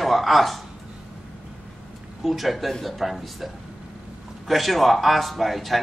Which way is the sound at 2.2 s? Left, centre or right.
Centre.